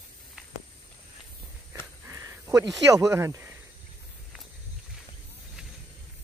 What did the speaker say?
ໂຄດອີຂຽວເພີຫັ້ນ.